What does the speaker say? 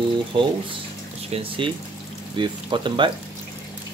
Holes, as you can see, with cotton bud.